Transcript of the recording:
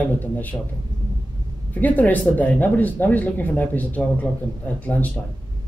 Tablet and they're shopping. Forget the rest of the day. Nobody's looking for nappies at 12 o'clock at lunchtime.